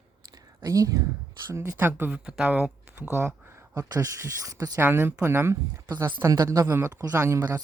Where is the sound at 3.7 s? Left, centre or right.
Right.